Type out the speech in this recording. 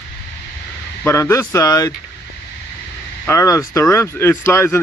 But on this side, I don't know if it's the rims, it slides in